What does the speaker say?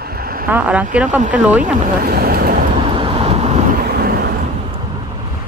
Đó, ở đằng kia nó có một cái lối nha mọi người.